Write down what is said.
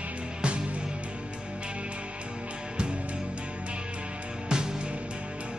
(no speech)